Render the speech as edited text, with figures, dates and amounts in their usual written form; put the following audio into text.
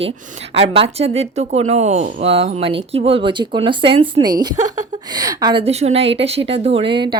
আর বাচ্চাদের তো কোনো মানে কি বলবো যে কোনো সেন্স নেই। আরাধ্য সোনা এটা সেটা ধরে।